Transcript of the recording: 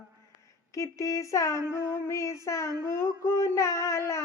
किती सांगू मी सांगू कुणाला.